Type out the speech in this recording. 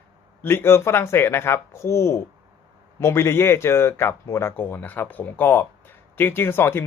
ลีกเอิงฝรั่งเศสนะครับ คู่ มงบิลิเย่เจอกับโมนาโกนะครับผมก็จริงๆ 2 ทีม